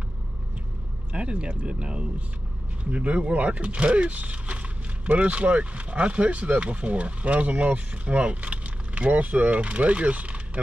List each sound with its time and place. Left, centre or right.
1.1 s speech: right